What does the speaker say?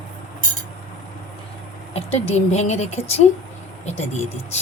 একটা ডিম ভেঙে রেখেছি, এটা দিয়ে দিচ্ছি।